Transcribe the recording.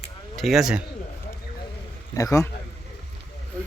ঠিক আছে, দেখো।